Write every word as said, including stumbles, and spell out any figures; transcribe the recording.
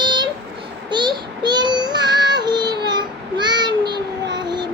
Bismillahirrahmanirrahim.